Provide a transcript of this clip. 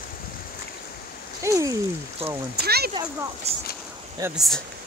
Hey, rolling. Tiny bit of rocks. Yeah, this.